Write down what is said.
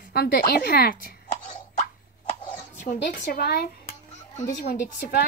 From the impact. This one did survive, and this one did survive.